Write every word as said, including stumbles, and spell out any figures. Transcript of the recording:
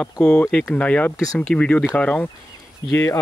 आपको एक नायाब किस्म की वीडियो दिखा रहा हूँ। ये।